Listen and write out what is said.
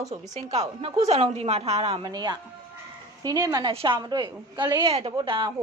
ဆိုပြီး စင်ကောက် နှစ်ခုစလုံး ဒီမှာထားတာ မနေ့က။ ဒီနေ့မနက် ရှာမတွေ့ဘူး။ ကလေးရဲ့တပွတ်တံဟို။